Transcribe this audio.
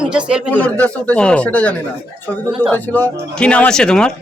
কোন উদ্দেশ্যে উঠেছিল সেটা জানি না, ছবি তুলতে উঠেছিল। কি নাম আছে তোমার?